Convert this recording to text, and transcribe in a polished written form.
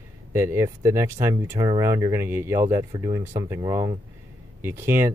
That if the next time you turn around, you're going to get yelled at for doing something wrong. You can't.